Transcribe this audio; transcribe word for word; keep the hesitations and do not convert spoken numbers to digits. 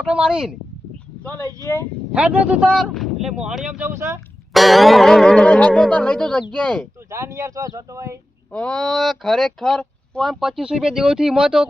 Auto મારીને. તો લઈ જઈએ. હેડ ને તું તાર. એટલે મોહણીયમ જવું છે? હેડ ને તાર, લઈ તો જગ્યાએ. તું જા ને યાર, તો જતો હોય. ઓ ખરેખર, ઓમ પચીસ રૂપિયા દેવું થી મોય તો.